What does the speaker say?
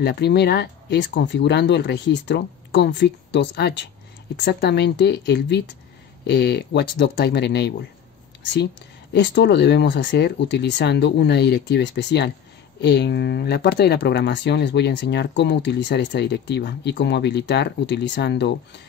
La primera es configurando el registro config2h, exactamente el bit Watchdog Timer Enable, ¿sí? Esto lo debemos hacer utilizando una directiva especial. En la parte de la programación les voy a enseñar cómo utilizar esta directiva y cómo habilitar utilizando